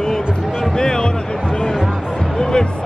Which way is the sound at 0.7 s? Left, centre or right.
Left.